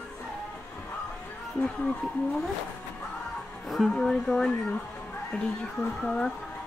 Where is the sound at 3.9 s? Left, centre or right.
Centre.